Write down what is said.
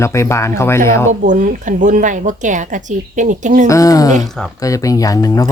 เราไปบานเขาไว้แล้ว แต่ว่าบ่บนคันบนไว้บ่แก่ก็สิเป็นอีกจังหนึ่ง เออ คือกันเด้ ครับ ก็จะเป็นอย่างหนึ่งเนาะ